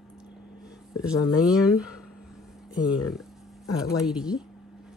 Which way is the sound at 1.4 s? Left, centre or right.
Centre.